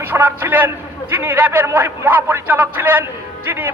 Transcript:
commissioner ছিলেন, যিনি র্যাবের মহাপরিচালক ছিলেন, যিনি